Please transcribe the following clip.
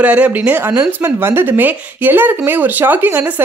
போறாரு அப்படின்னு அனௌன்ஸ்மெண்ட் வந்ததுமே எல்லாருக்குமே ஒரு ஷாக்கிங்கான.